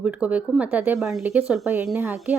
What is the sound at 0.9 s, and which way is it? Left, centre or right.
Speech, centre.